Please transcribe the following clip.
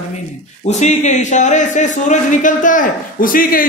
है। उसी के इशारे से सूरज निकलता है, उसी के।